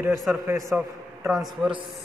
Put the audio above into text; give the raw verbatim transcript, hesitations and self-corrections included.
Surface of transverse.